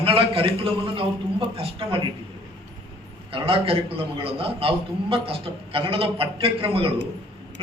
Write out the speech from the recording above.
ಕನ್ನಡ ಕರಿಕುಲಮನ್ನು ನಾವು ತುಂಬ ಕಷ್ಟ ಮಾಡಿಟ್ಟಿದ್ದೇವೆ. ಕನ್ನಡ ಕರಿಕುಲಮ್ಗಳನ್ನು ನಾವು ತುಂಬ ಕಷ್ಟ, ಕನ್ನಡದ ಪಠ್ಯಕ್ರಮಗಳು.